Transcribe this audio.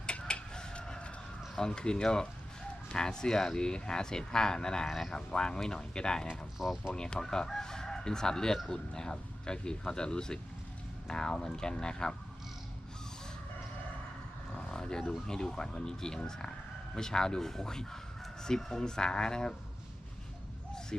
ตอนคืนก็ หาเสื้อหรือหาเศษผ้าหนาๆนะครับ วางไว้หน่อยก็ได้นะครับ เพราะพวกนี้เขาก็เป็นสัตว์เลือดอุ่นนะครับ ก็คือเขาจะรู้สึก หนาวเหมือนกันนะครับ อ๋อเดี๋ยวดูให้ดูก่อนวันนี้กี่องศา เมื่อเช้าดูโอ้ย10 องศานะครับ